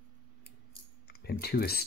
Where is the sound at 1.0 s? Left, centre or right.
Left.